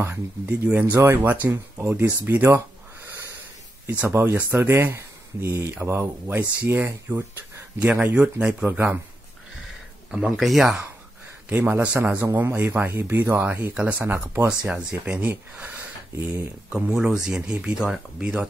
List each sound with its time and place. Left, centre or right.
0.0 s speech: right
4.1 s speech: right
7.8 s speech: centre
8.7 s speech: right
10.3 s speech: centre
11.4 s speech: right
14.5 s speech: centre